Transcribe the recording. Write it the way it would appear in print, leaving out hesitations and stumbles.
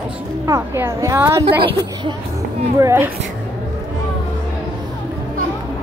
Oh, yeah, they are, aren't they? Bruh.